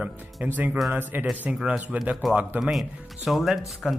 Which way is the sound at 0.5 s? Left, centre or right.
Right.